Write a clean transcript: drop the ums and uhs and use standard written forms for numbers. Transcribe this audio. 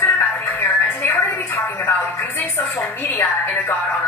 Bethany here, and today we're going to be talking about using social media in a God-honoring